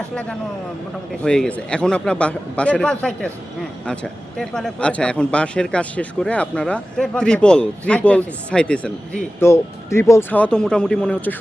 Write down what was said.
লাগানো মোটামুটি হয়ে গেছে। এখন আপনার বাঁশের তেরপাল চাইতেছি। হ্যাঁ। আচ্ছা। তেরপালের পরে। আচ্ছা, এখন বাঁশের কাজ শেষ করে আপনারা তেরপাল ত্রিপল চাইতেছি। চাইতেছেন। জি। তো ত্রিপল ছাওয়া তো মোটামুটি মনে হচ্ছে।